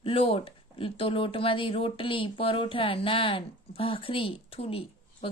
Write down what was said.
લોટ, તો લોટમાંથી રોટલી, પરોઠા, નાન, ભાખરી, થૂલી.